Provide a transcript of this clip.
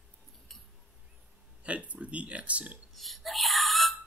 Okay. Head for the exit. Let me out!